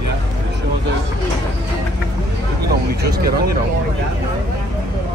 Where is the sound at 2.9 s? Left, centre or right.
Right.